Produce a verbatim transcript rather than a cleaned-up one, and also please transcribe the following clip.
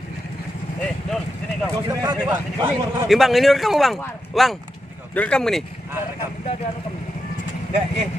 Eh, Dul, sini kau. Ini bang, ini rekam bang. Bang, direkam ini. Ah, rekam. Udah, udah rekam. Ya, eh.